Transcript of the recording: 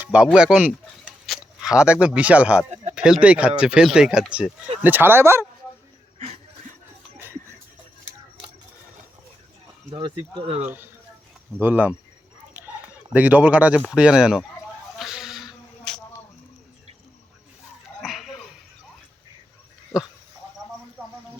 বাবু এখন হাত একদম বিশাল হাত, ফেলতেই খাচ্ছে, ফেলতেই খাচ্ছে। নে ছাড়া এবার। ধরো, সিপটা ধরো। ধরলাম, দেখি ডবল কাটা আছে, ফুটে জানা যেন।